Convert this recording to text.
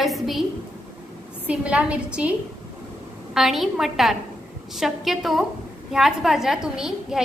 कसबी, सिमला मिरची आणि मटार. शक्यतो ह्याच भाज्या तुम्ही घ्यायच्या.